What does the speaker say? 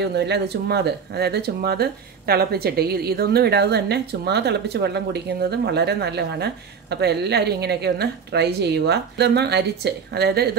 ഒന്നുമില്ല, അത് ചുമ്മാത്, അതായത് ചുമ്മാത് തിളപ്പിച്ചിട്ട് ഇതൊന്നും ഇടാതെ തന്നെ ചുമ്മാ തിളപ്പിച്ച് വെള്ളം കുടിക്കുന്നതും വളരെ നല്ലതാണ്. അപ്പോൾ എല്ലാവരും ഇങ്ങനെയൊക്കെ ഒന്ന് ട്രൈ ചെയ്യുക. ഇതൊന്ന് അരിച്ച്, അതായത് ഇത്.